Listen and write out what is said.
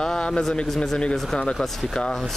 Olá, meus amigos e minhas amigas do canal da Classificarros.